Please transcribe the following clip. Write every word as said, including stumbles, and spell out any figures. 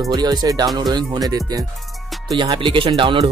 हो रही है और इसे डाउनलोड होने देते हैं। तो यहाँ एप्लीकेशन डाउनलोड।